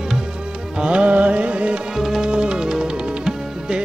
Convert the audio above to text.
आए तो।